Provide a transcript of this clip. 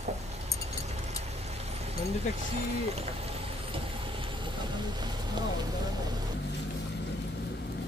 Mendeteksi.